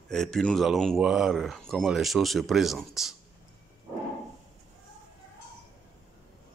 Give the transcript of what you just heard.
Et puis nous allons voir comment les choses se présentent.